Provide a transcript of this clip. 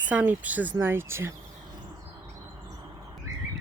Sami przyznajcie.